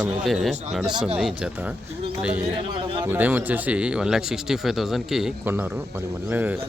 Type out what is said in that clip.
అయితే నడుస్తుంది ఈ జత. మరి ఉదయం వచ్చేసి 1,65,000కి కొన్నారు. మరి మళ్ళీ.